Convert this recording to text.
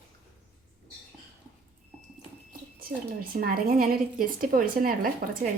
കുറച്ച് വെള്ളം ഒഴിച്ച് നാരങ്ങ ഞാനൊരു ജസ്റ്റ് ഇപ്പോൾ ഒഴിച്ചെന്നേ ഉള്ളൂ. കുറച്ച്.